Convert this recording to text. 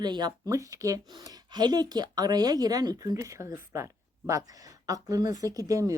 Yapmış ki hele ki araya giren üçüncü şahıslar. Bak, aklınızdaki demiyorum.